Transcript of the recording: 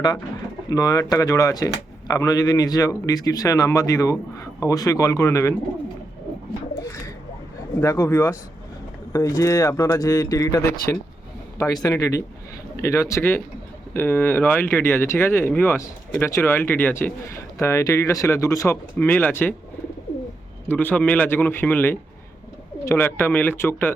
9000 টাকা জোড়া আছে। আপনারা যদি নিতে চাও, ডিসক্রিপশানে নাম্বার দিয়ে দেবো, অবশ্যই কল করে নেবেন। দেখো ভিউয়ার্স, এই যে আপনারা যে টেডিটা দেখছেন, পাকিস্তানি টেডি, এটা হচ্ছে কি রয়্যাল টেডি আছে, ঠিক আছে ভিউয়ার্স? এটা হচ্ছে রয়্যাল টেডি আছে। তা এই টেডিটা সেটা দুটো সব মেল আছে, দুটো সব মেল আছে, কোনো ফিমেল নেই। চলো একটা মেলের চোখটা।